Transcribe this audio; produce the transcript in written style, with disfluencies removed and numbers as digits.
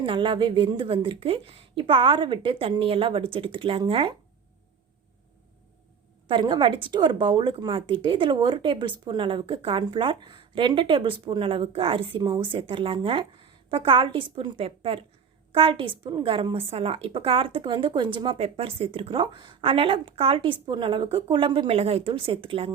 நல்லாவே வெந்து வந்திருக்கு. இப்போ ஆற விட்டு தண்ணியெல்லாம் வடித்து எடுத்துக்கலாங்க. பாருங்கள், வடிச்சிட்டு ஒரு பவுலுக்கு மாற்றிட்டு இதில் 1 டேபிள் ஸ்பூன் அளவுக்கு cornflour, 2 table spoon அளவுக்கு அரிசி மாவு சேர்த்துடலாங்க. இப்போ 1/4 teaspoon pepper, 1/4 teaspoon garam masala. இப்போ காரத்துக்கு வந்து கொஞ்சமாக பெப்பர் சேர்த்துருக்குறோம். அதனால் 1/4 டீஸ்பூன் அளவுக்கு குழம்பு மிளகாய்த்தூள் சேர்த்துக்கலாங்க.